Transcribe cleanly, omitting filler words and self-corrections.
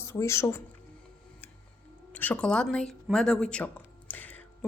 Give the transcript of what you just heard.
Вийшов шоколадний медовичок.